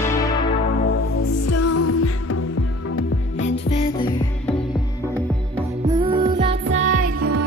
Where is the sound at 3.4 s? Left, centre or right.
Centre.